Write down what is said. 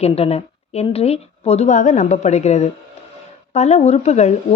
என்றே பொதுவாக நம்பப்படுகிறது. பல உறுப்புகள்.